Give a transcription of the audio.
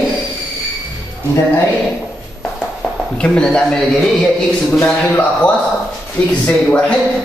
إذا اي نكمل العملية ديالي، هي x، قلنا نحل الاقواس، x زائد 1.